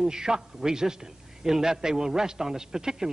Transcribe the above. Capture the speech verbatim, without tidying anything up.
Shock resistant in that they will rest on a particular